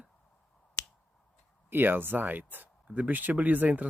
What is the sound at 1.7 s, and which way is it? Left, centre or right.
Speech, right.